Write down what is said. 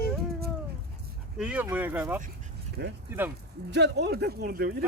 이게 뭐야, 이거 막? 네? 이담. 이제 오늘 데리고 오는데.